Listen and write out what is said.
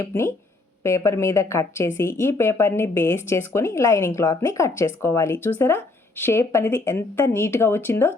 షేప్ని paper మీద cut చేసి ఈ పేపర్ని బేస్ చేసుకొని లైనింగ్ క్లాత్ని కట్ చేసుకోవాలి. చూసారా షేప్ అనేది ఎంత నీట్గా వచ్చిందో.